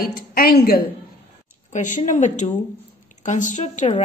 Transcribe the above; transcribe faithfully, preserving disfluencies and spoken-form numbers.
Angle. Question number two. Construct a